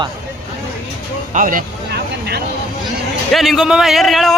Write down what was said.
ಹೌದೇ? ಏ ನಿಂಗೊಮ್ಮಮ್ಮ, ಏನ್ರಿ ಹೇಳೋ.